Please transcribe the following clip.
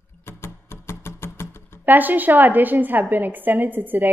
Fashion show auditions have been extended to today.